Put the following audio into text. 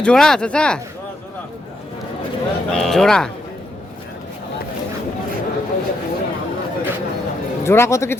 জোড়া চাচা, জোড়া জোড়া কত কি?